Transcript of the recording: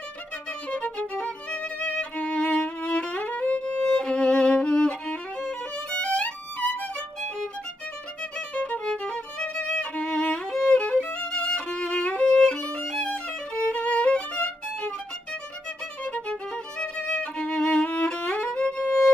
(no speech)